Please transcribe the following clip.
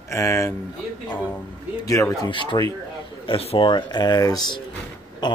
And get everything straight as far as.